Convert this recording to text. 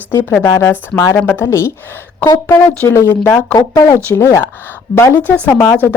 ಪ್ರದಾನ ಸಮಾರಂಭದಲ್ಲಿ ಕೊಪ್ಪಳ ಜಿಲ್ಲೆಯಿಂದ ಕೊಪ್ಪಳ ಜಿಲ್ಲೆಯ ಬಲಿಜ ಸಮಾಜದ.